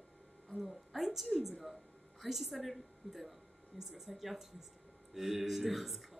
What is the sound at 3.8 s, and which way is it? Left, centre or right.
Speech, centre.